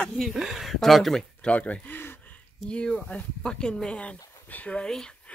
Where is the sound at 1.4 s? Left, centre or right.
Left.